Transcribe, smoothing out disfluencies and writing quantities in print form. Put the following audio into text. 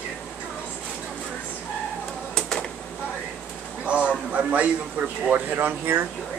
I might even put a broadhead on here.